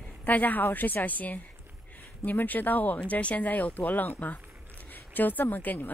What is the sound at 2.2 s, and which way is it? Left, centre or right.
Speech, left.